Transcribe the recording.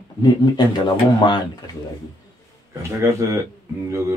Mi endlela vo mani kahle kahle? Kahle kahle loko.